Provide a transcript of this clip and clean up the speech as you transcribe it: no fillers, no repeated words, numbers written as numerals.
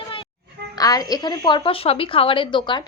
আর এখানে পরপর সবই খাবারের দোকান।